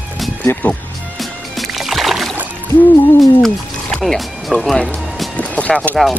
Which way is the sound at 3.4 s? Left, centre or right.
Centre.